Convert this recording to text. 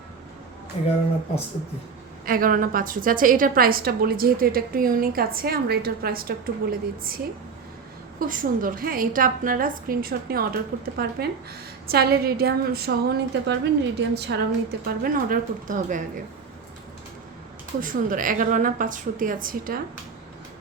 11 আনা 5 রতি। 11 আনা 5 রতি। আচ্ছা, এটার প্রাইসটা বলি, যেহেতু এটা একটু ইউনিক আছে, আমরা এটার প্রাইসটা একটু বলে দিচ্ছি। খুব সুন্দর। হ্যাঁ, এটা আপনারা স্ক্রিনশট নিয়ে অর্ডার করতে পারবেন। চাইলে রেডিয়াম সহ নিতে পারবেন, রেডিয়াম ছাড়াও নিতে পারবেন। অর্ডার করতে হবে আগে। খুব সুন্দর, 11 আনা 5 রতি আছে এটা।